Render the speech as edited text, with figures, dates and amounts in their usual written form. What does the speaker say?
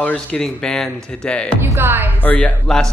getting banned today. You guys. Or yeah, last